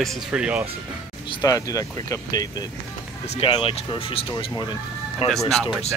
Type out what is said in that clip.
This is pretty awesome. Just thought I'd do that quick update that this guy likes grocery stores more than hardware stores.